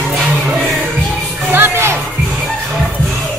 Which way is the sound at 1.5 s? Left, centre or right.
Right.